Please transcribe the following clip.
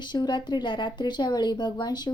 शिवरात्रीला रात्रीच्या वेळी भगवान शिव.